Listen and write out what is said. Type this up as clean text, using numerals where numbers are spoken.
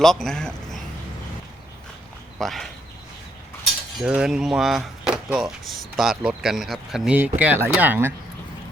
ล็อกนะฮะ ไป เดินมาแล้วก็สตาร์ทรถกันนะครับ คันนี้แก้หลายอย่างนะ